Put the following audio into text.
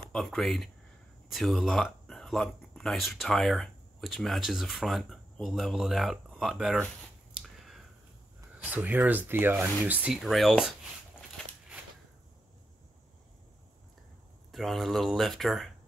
Upgrade to a lot nicer tire, which matches the front. Will level it out a lot better. So here's the new seat rails. They're on a little lifter.